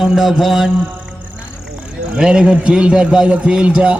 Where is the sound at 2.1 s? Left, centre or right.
Centre.